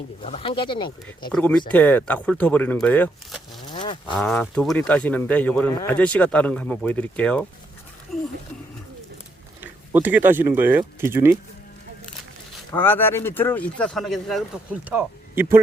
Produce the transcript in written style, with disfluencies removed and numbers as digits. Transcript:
한 개도 냉기. 그리고 밑에 딱 훑어버리는 거예요? 아, 두 분이 따시는데 이번엔 아저씨가 따는 거 한번 보여드릴게요. 어떻게 따시는 거예요? 기준이? 방아다리 밑으로 잎사 서너 개 들어가고 또 훑어. 잎을.